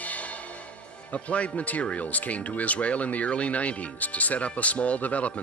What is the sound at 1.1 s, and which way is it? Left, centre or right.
Speech, left.